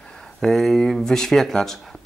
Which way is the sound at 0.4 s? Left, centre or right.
Centre.